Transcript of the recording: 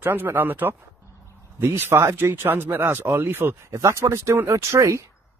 Transmitter on the top. These 5G transmitters are lethal. If that's what it's doing to a tree,